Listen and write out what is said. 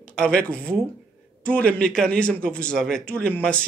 Avec vous, tous les mécanismes que vous avez, tous les machines.